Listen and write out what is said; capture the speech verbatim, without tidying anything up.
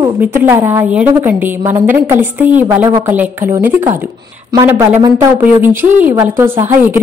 మిత్రులారా, ఏడవకండి. మనందరం కలిస్తే ఈ వల ఒక లెక్కలోనిది కాదు. మన బలమంతా ఉపయోగించి వలతో సహా ఎగిరి.